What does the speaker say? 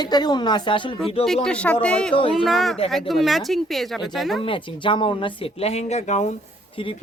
একটারই ওড়না আছে। আসলে ভিডিওগুলো প্রত্যেকটার সাথে ওড়না একদম ম্যাচিং পেয়ে যাবে, তাই না? একদম ম্যাচিং জামা ওড়না set, lehenga, gown, three.